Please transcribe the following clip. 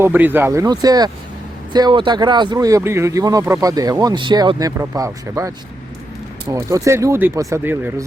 Обрізали. Ну це отак раз, другий обріжуть, і воно пропаде. Вон ще одне пропавше, бачите? От. Оце люди посадили, розумієте?